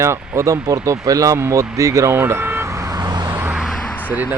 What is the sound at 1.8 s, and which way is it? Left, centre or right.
Speech, right.